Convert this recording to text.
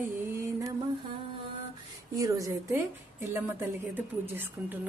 నమః. ఈరోజైతే ఎల్లమ్మ తల్లికి అయితే పూజ చేసుకుంటున్నాం.